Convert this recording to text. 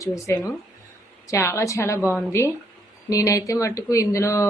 చూశాను. చాలా చాలా బాగుంది. నేనైతే మట్టుకు ఇందులో.